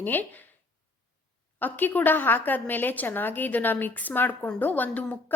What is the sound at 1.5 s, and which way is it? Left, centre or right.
A woman's voice, left.